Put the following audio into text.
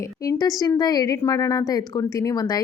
ಇಂಟ್ರೆಸ್ಟಿಂದ edit ಮಾಡೋಣ ಅಂತ ಎತ್ಕೊತೀನಿ. ಒಂದು.